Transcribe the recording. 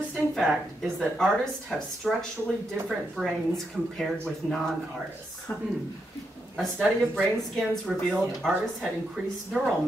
Interesting fact is that artists have structurally different brains compared with non-artists. A study of brain scans revealed artists had increased neural